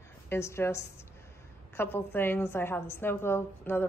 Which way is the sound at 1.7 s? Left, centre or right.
Centre.